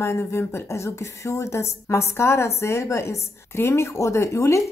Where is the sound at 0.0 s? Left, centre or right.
Left.